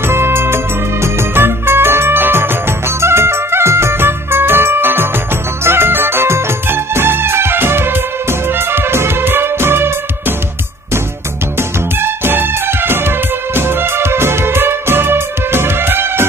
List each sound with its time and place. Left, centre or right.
0.1 s music: right
3.0 s music: right
12.0 s music: right